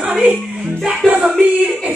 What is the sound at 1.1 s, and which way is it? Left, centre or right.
Music, right.